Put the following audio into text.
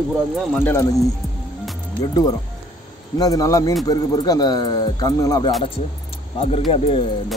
பூராங்க மண்டையில் அந்த எட்டு வரும். இன்னும் அது நல்லா மீன் பெருக்க பெருக்க அந்த கண்ணுலாம் அப்படியே அடைச்சி பார்க்குறதுக்கே அப்படியே இந்த.